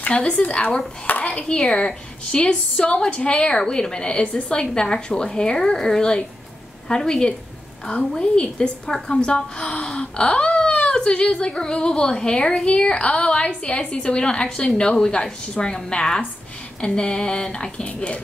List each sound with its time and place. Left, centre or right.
0.0 s a woman's voice: left
1.0 s a woman's voice: left